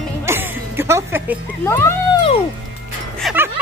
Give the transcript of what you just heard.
Go, Faith. No!